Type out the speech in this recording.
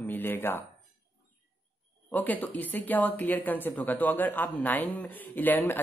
मिलेगा। ओके, तो इससे क्या हुआ, क्लियर कंसेप्ट होगा। तो अगर आप 9, 11 में।